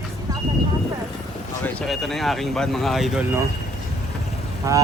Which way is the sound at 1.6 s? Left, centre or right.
Centre.